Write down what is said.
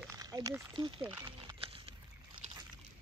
I just two fish.